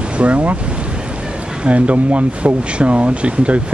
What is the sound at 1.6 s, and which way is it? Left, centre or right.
Speech, right.